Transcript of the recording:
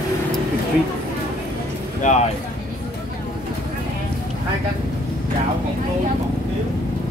Rồi. Hai canh gạo, một tô, một hủ tiếu.